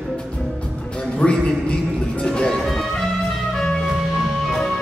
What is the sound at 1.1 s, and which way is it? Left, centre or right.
Music, left.